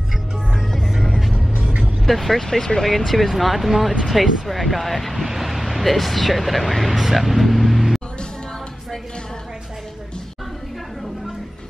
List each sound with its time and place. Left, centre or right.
2.0 s speech: centre
2.4 s speech: centre
3.3 s speech: centre
5.2 s speech: centre